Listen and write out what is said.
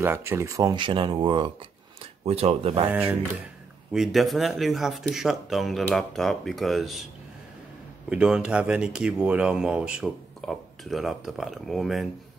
Actually function and work without the battery. And we definitely have to shut down the laptop because we don't have any keyboard or mouse hooked up to the laptop at the moment.